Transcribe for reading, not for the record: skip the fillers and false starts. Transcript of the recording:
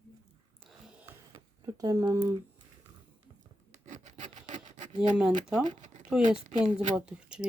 Tutaj mam Diamento. Tu jest 5 zł, czyli